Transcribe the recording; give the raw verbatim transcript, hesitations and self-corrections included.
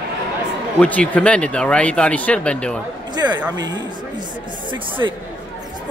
Which you commended, though, right? You thought he should have been doing. Yeah, I mean, he's, he's six six. He's